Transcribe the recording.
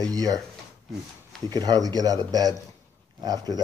A year. He could hardly get out of bed after that.